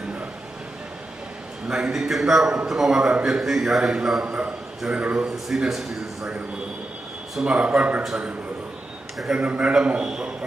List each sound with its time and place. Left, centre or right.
1.6 s speech: centre
1.9 s a man's voice: centre
4.9 s speech: right
5.5 s a man's voice: centre
7.4 s speech: centre
9.3 s a man's voice: right